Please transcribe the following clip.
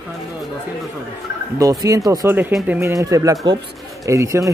200 soles. 200 soles, gente, miren este Black Ops, edición.